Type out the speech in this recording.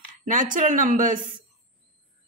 Natural numbers.